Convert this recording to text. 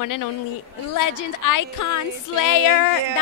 One and only legend, icon, slayer.